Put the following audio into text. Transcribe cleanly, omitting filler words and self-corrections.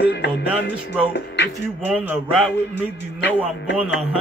Go down this road. If you wanna ride with me, you know I'm gonna.